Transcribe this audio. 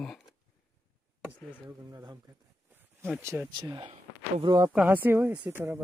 इसलिए इसे गंगा धाम कहते हैं। अच्छा अच्छा। तो ब्रो आप कहाँ से हो? इसी तरह।